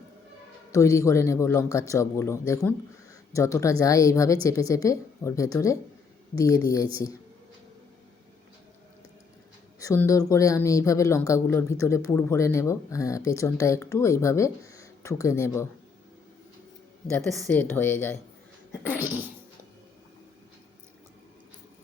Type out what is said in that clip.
তৈরি করে নেব লঙ্কার চপগুলো। দেখুন যতটা যায় এইভাবে চেপে চেপে ওর ভেতরে দিয়ে দিয়েছি। সুন্দর করে আমি এইভাবে লঙ্কাগুলোর ভিতরে পুর ভরে নেব। হ্যাঁ, পেছনটা একটু এইভাবে ঠুকে নেব যাতে সেট হয়ে যায়।